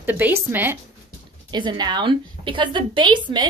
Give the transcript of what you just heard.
The basement is a noun because the basement